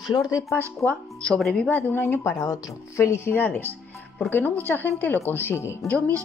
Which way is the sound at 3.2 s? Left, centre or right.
Left.